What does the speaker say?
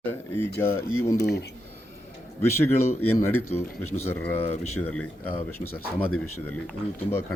ಈಗ ಈ ಒಂದು ವಿಷಯಗಳು ಏನು ನಡೀತು ವಿಷ್ಣು ಸರ್ ವಿಷಯದಲ್ಲಿ, ವಿಷ್ಣು ಸರ್ ಸಮಾಧಿ ವಿಷಯದಲ್ಲಿ, ಇದು ತುಂಬ.